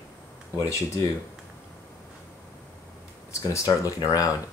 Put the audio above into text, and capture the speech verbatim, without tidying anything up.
What it should do, it's gonna start looking around.